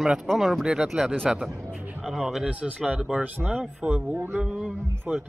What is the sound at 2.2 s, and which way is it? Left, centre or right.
Speech, centre.